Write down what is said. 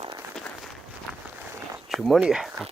주머니에.